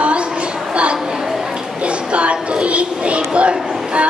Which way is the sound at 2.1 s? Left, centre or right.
Right.